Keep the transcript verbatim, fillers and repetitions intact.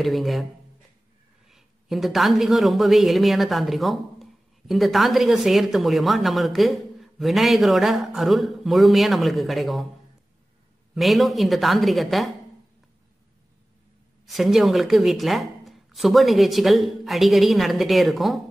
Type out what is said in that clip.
பெறுவீங்க. இந்த தாந்திரிகம் ரொம்பவே எளிமையான தாந்திரிகம். இந்த தாந்திரிகம் செய்யறது மூலியமா நம்மளுக்கு விநாயகரோட அருள் முழுமையாக நம்மளுக்கு கிடைக்கும். மேலும் இந்த தாந்திரிகத்தை செஞ்சவங்களுக்கு வீட்டில் சுப நிகழ்ச்சிகள் அடிக்கடி நடந்துகிட்டே இருக்கும்.